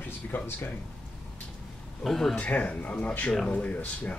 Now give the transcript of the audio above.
Have you got this game? Over 10. I'm not sure of the latest. Yeah.